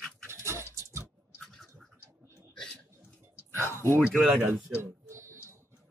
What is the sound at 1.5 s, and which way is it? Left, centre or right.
Bird, centre.